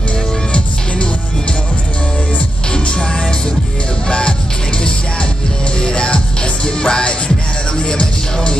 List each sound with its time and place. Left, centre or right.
4.1 s music: left
5.8 s music: left